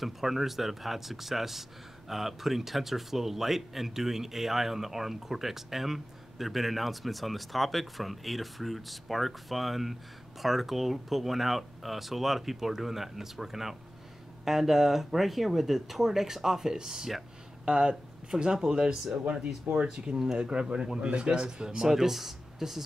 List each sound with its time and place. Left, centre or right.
0.0 s speech: centre; by 21.8 s right
21.8 s speech: centre